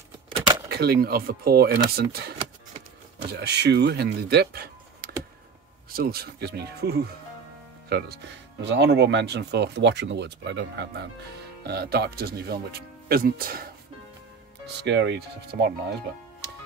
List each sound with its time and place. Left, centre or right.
0.7 s speech: right
3.3 s speech: right
14.8 s speech: right